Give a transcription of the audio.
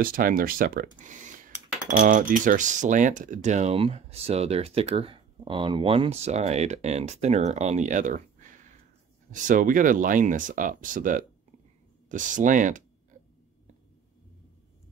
This time they're separate. These are slant dome, so they're thicker on one side and thinner on the other. So we got to line this up so that the slant